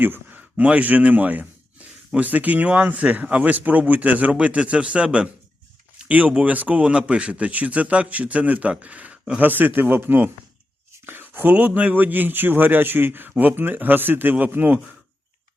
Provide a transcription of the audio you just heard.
Майже немає. Ось такі нюанси, а ви спробуйте зробити це в себе і обов'язково напишете, чи це так, чи це не так. Гасити вапно в холодній воді чи в гарячій, гасити вапно.